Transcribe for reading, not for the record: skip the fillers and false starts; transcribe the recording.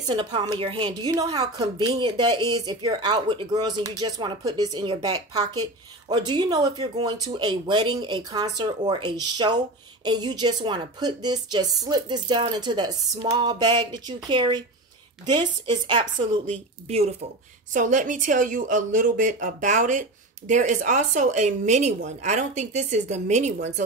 In the palm of your hand. Do you know how convenient that is if you're out with the girls and you just want to put this in your back pocket? Or do you know if you're going to a wedding, a concert, or a show and you just want to put this, just slip this down into that small bag that you carry? This is absolutely beautiful. So let me tell you a little bit about it. There is also a mini one. I don't think this is the mini one. So